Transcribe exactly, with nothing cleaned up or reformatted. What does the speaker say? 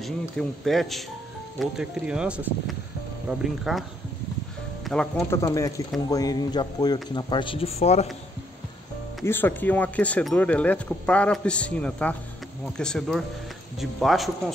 Ter um pet ou ter crianças para brincar. Ela conta também aqui com um banheirinho de apoio aqui na parte de fora. Isso aqui é um aquecedor elétrico para a piscina, tá? Um aquecedor de baixo consumo.